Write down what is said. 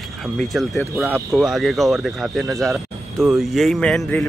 हम भी चलते हैं, थोड़ा आपको आगे का और दिखाते हैं नज़ारा। तो यही मेन रेलवे।